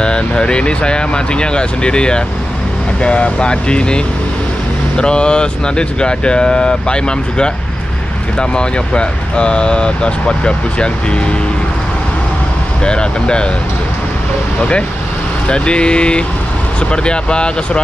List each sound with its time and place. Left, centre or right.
0.0 s speech: centre
12.8 s speech: centre
15.4 s speech: left